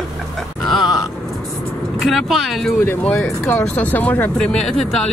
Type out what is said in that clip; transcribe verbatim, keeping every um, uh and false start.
A, krepan je, ljudi moji, kao što se može primijetiti, ali.